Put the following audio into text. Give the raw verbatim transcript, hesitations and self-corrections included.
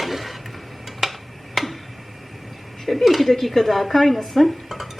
Şöyle bir iki dakika daha kaynasın.